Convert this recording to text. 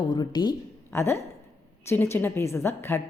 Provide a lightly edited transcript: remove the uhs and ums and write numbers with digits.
உருட்டி அதை சின்ன சின்ன பீசஸாக கட்.